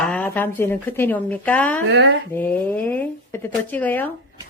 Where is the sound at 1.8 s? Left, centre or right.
Right.